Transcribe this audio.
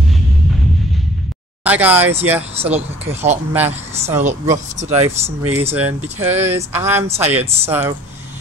Hi guys, yes, I look like a hot mess and I look rough today for some reason because I'm tired, so.